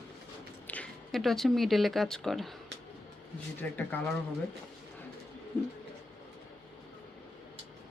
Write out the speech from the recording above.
এটা হচ্ছে মিডলে কাজ করা। যেটা একটা কালারও হবে।